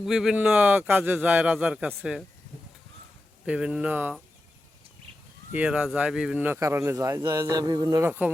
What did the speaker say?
বিভিন্ন কাজে যায় রাজার কাছে, বিভিন্ন ইয়েরা যায়, বিভিন্ন কারণে যায়, যায় যায় বিভিন্ন রকম।